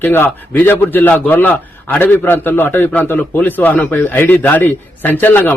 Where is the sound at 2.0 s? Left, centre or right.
Left.